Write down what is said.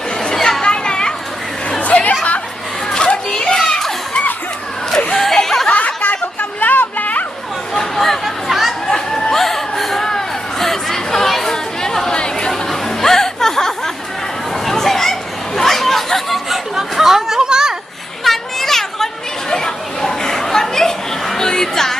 ฉันจับได้แล้ว ใช่ไหมคะ คนนี้แหละ เห็นไหมคะอาการเขากำเริบแล้ว อองกูมา มันนี่แหละคนนี้ คนนี้ มือจ๋า